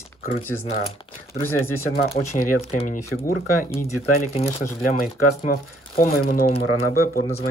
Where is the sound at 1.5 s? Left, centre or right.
Left.